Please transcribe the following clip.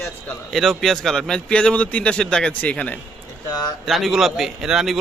এটাও পেঁয়াজ কালার, মানে পেঁয়াজের মধ্যে তিনটা শেড দেখাচ্ছি এখানে। রানী গোলাপি, এটা রানী।